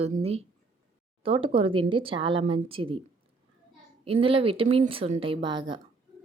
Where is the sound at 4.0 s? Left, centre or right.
Right.